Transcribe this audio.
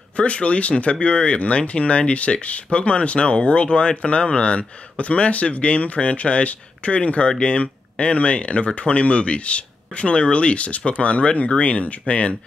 First released in February of 1996, Pokémon is now a worldwide phenomenon with a massive game franchise, trading card game, anime, and over 20 movies. Originally released as Pokémon Red and Green in Japan,